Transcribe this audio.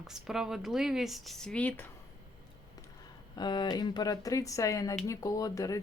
Справедливість, світ, імператриця і на дні колоди.